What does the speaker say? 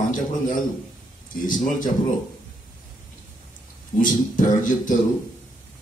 మనం చెప్పడం కాదు, చేసిన వాళ్ళు చెప్పరు, చూసిన ప్రజలు చెప్తారు.